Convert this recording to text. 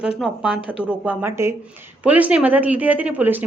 ધ્વજનું અપમાન થતું રોકવા માટે પોલીસની મદદ લીધી હતી અને પોલીસની.